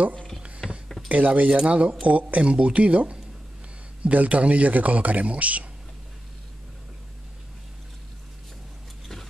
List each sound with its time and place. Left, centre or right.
0.6 s dishes: centre
1.0 s speech: right
1.5 s a man's voice: right
9.0 s a sound: centre